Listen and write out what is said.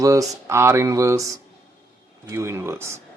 Inverse, R inverse, U inverse.